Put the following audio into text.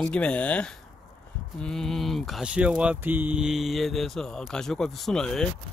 온 김에 가시오가피에 대해서 가시오가피 순을.